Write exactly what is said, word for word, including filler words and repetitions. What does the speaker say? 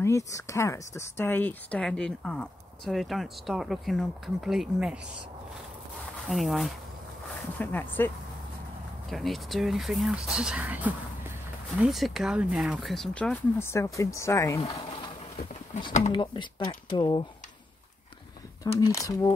I need carrots to stay standing up so they don't start looking a complete mess. Anyway, I think that's it. Don't need to do anything else today. I need to go now because I'm driving myself insane. I'm just going to lock this back door. Don't need to walk.